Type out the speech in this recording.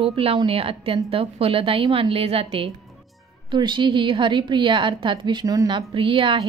रोप लावणे अत्यंत फलदायी मानले जाते. तुळशी ही हरिप्रिया अर्थात विष्णूंना प्रिय आहे.